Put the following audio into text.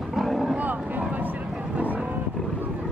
わあ、喧嘩してる喧嘩してる。